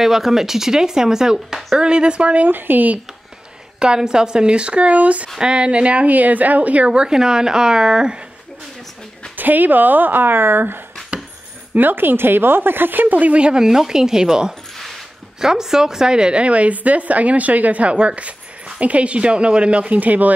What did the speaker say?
Welcome to today. Sam was out early this morning. He got himself some new screws, and now he is out here working on our table, our milking table. Like, I can't believe we have a milking table. I'm so excited. Anyways, this, I'm going to show you guys how it works in case you don't know what a milking table